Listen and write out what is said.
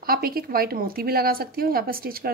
आप एक एक वाइट मोती भी लगा सकती हो। यहाँ पर स्टिच कर।